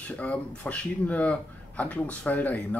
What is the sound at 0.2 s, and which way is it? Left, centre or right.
Speech, centre.